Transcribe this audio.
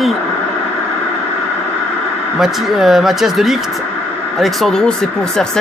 Mathias de Ligt. Alexandro, c'est pour CR7.